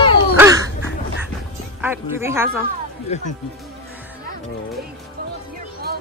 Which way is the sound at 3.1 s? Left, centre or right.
Centre.